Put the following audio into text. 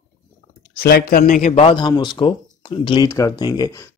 Select करने के बाद हम उसको डिलीट कर देंगे।